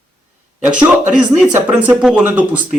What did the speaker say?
Якщо різниця принципово недопустима,